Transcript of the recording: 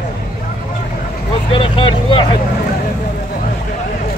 وذكر خارج واحد.